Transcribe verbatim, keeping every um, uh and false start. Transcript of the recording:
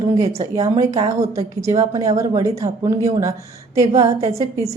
घ्यायचं. यामुळे काय होतं की जेव्हा आपण यावर वडी थापून घेऊ ना तेव्हा त्याचे पीसेस.